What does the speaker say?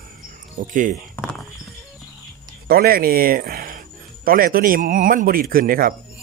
โอเค ตอนแรกตัวนี้มันบ่ดีดขึ้นนะครับ